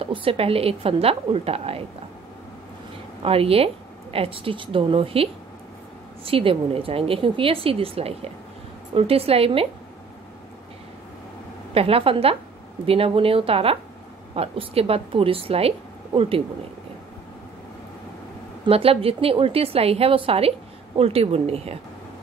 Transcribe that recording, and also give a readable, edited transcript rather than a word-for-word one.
तो उससे पहले एक फंदा उल्टा आएगा और ये एच स्टिच दोनों ही सीधे बुने जाएंगे क्योंकि ये सीधी सिलाई है। उल्टी सिलाई में पहला फंदा बिना बुने उतारा और उसके बाद पूरी सिलाई उल्टी बुनेंगे। मतलब जितनी उल्टी सिलाई है वो सारी उल्टी बुननी है।